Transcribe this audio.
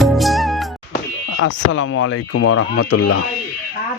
আসসালামু আলাইকুম রহমতুল্লাহ।